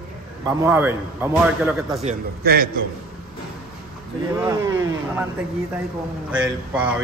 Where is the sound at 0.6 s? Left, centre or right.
Centre.